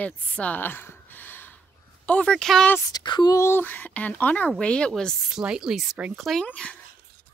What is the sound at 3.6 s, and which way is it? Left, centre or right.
A woman's voice, left.